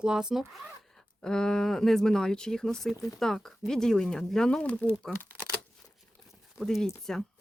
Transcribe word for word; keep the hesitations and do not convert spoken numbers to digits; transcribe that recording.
класно, е, не зминаючи їх носити. Так, відділення для ноутбука. Подивіться.